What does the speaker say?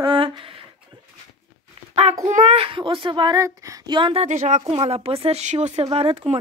Acum o să vă arăt, eu am dat deja acum la păsări și o să vă arăt cum.